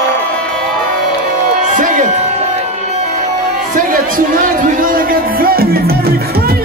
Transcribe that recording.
Sing it. Sing it. Tonight we're gonna get very, very crazy.